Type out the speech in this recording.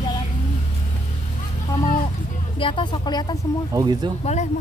Jalan ini. Kalau mau di atas sok kelihatan semua. Oh gitu? Boleh.